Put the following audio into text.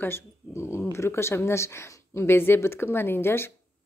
Брюкаш ҳаминаш безеб буд, ки ман инҷаш.